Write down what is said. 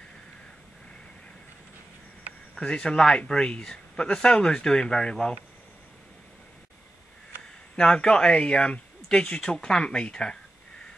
Because it's a light breeze. But the solar's doing very well. Now I've got a digital clamp meter.